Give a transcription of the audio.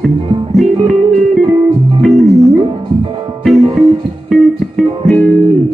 ううん。